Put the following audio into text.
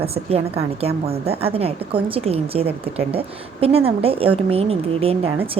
റെസിപ്പിയാണ് കാണിക്കാൻ പോകുന്നത്. അതിനായിട്ട് കൊഞ്ച് ക്ലീൻ ചെയ്തെടുത്തിട്ടുണ്ട്. പിന്നെ നമ്മുടെ ഒരു മെയിൻ ഇൻഗ്രീഡിയന്റാണ്.